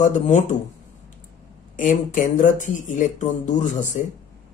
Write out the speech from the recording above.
કદ મોટું એમ કેન્દ્રથી ઇલેક્ટ્રોન દૂર હશે.